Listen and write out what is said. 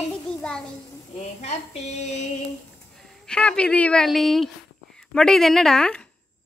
Happy Deepavali. But இது என்னடா?